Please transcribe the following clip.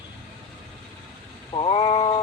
Ôi.